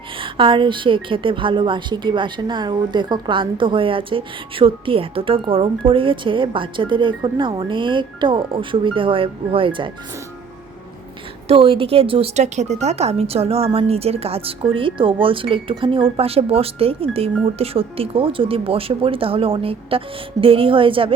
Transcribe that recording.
আর সে খেতে ভালোবাসে কি বাসে না। আর ও দেখো ক্লান্ত হয়ে আছে। সত্যি এতটা গরম পড়ে গেছে, বাচ্চাদের এখন না অনেকটা অসুবিধা হয়ে যায়। তো ওইদিকে জুসটা খেতে থাক, আমি চলো আমার নিজের কাজ করি। তো বলছিল একটুখানি ওর পাশে বসতে, কিন্তু এই মুহূর্তে সত্যি গো যদি বসে পড়ি তাহলে অনেকটা দেরি হয়ে যাবে।